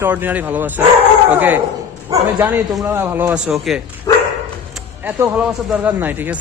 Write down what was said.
Ordinary ভালোবাসা, ওকে? আমি জানি তোমরা ভালোবাসো, ওকে? এত ভালোবাসার দরকার নাই, ঠিক আছে?